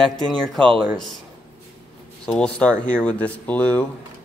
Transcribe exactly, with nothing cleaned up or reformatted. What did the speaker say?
Connecting your colors. So we'll start here with this blue.